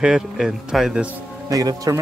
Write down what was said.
Ahead and tie this negative terminal.